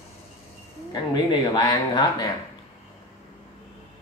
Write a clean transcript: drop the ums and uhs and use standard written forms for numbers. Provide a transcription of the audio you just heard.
Cắn miếng đi rồi ba ăn hết nè.